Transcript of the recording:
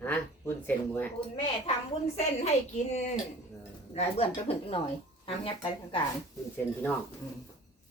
ฮะวุ้นเส้นบ่แม่ คุณแม่ทำวุ้นเส้นให้กิน เออ หลายเบื้องจะผึ่งจังหน่อยทำยับไปทางกลาง วุ้นเส้นพี่น้อง อืม